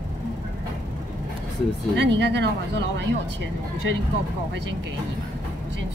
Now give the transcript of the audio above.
是不是？那你应该跟老板说，老板，因为我钱我不确定够不够，我会先给你嘛，我先。